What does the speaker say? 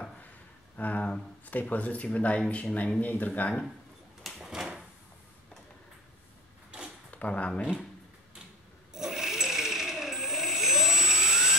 W tej pozycji wydaje mi się najmniej drgań. Odpalamy.